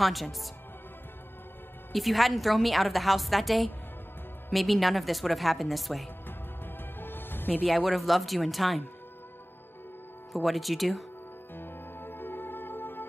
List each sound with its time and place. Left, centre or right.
0.0 s a woman's voice: centre
1.9 s a woman's voice: centre
7.0 s music: left
7.6 s a woman's voice: centre
10.3 s a woman's voice: centre
11.5 s music: left